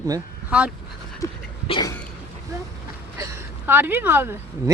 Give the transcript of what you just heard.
Mi? Harbi mi abi? Ne?